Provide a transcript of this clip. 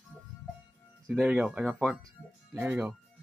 See, there you go. I got fucked. There you go.